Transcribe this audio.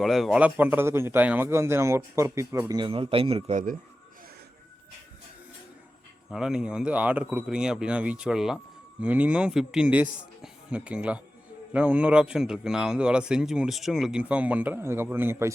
வலை பண்ணுறது கொஞ்சம் டைம் நமக்கு வந்து நம்ம work for people அப்படிங்கிறதுனால டைம் இருக்காது. அதனால் நீங்கள் வந்து ஆர்டர் கொடுக்குறீங்க அப்படின்னா வீச்சு வலைலாம் மினிமம் 15 டேஸ், ஓகேங்களா? இல்லைனா இன்னொரு ஆப்ஷன் இருக்குது. நான் வந்து வலை செஞ்சு முடிச்சுட்டு உங்களுக்கு இன்ஃபார்ம் பண்ணுறேன். அதுக்கப்புறம் நீங்கள் பைசா.